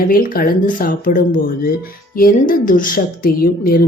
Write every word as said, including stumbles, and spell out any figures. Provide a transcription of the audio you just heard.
உணவில் கலந்து சாப்பிடும்போது எந்த துர்சக்தியும் நெருங்க.